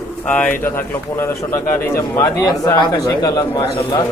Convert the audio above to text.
এটা থাকলো 1500 টাকা। আর এই যে মাদি আছে আকাশি কালার, মাশাআল্লাহ।